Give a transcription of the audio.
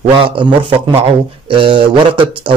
ومرفق معه ورقة.